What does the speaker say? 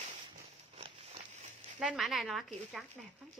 Lên mã này là mã kiểu trắng đẹp lắm chị.